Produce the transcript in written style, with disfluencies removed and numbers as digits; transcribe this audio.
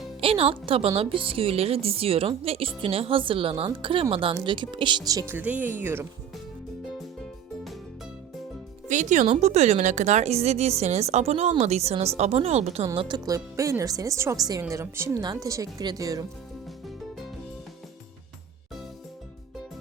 En alt tabana bisküvileri diziyorum ve üstüne hazırlanan kremadan döküp eşit şekilde yayıyorum. Videonun bu bölümüne kadar izlediyseniz, abone olmadıysanız abone ol butonuna tıklayıp beğenirseniz çok sevinirim. Şimdiden teşekkür ediyorum.